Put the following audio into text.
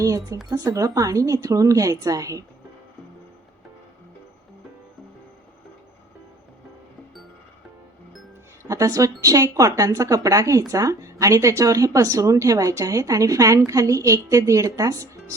याचं सगळं पाणी निथळून घ्यायचं आहे. आता स्वच्छ एक कॉटनचा कपडा घ्यायचा आणि त्याच्यावर हे पसरून ठेवायचे आहेत आणि फॅन खाली 1 ते 1.5 तास.